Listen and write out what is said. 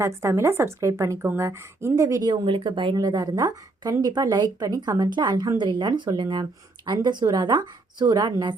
தமிழை சப்ஸ்கிரைப் பண்ணிக்கோங்க. இந்த வீடியோ உங்களுக்கு பயனுள்ளதாக இருந்தால் கண்டிப்பாக லைக் பண்ணி கமெண்ட்டில் அல்ஹம்துலில்லான்னு சொல்லுங்கள். அந்த சூறா தான் சூரா.